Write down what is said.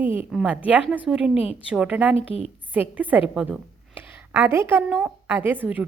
మధ్యాహ్న సూర్యుణ్ణి చూడడానికి శక్తి సరిపోదు. అదే కన్ను, అదే సూర్యుడు.